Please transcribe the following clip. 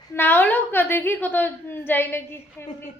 না হলেও দেখি কোথাও যাই নাকি এমনি।